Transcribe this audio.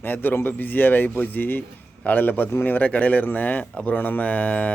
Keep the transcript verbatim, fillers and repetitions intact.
நேற்று ரொம்ப பிஸியாக ஆகிப்போச்சு. காலையில் பத்து மணி வரை கடையில் இருந்தேன். அப்புறம் நம்ம.